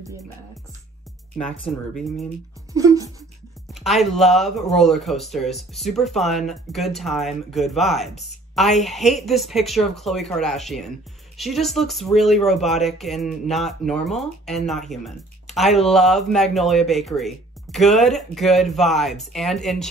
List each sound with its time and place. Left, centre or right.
1.7 s speech: centre
2.7 s speech: centre